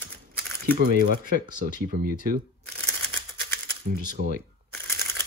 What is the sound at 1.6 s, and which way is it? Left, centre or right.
Speech, right.